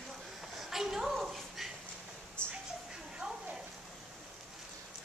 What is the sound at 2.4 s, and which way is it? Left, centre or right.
Music, left.